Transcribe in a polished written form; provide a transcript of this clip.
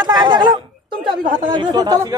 हाथ लगा के देख लो, तुम चाबी को हाथ लगा के देख लो, चलो।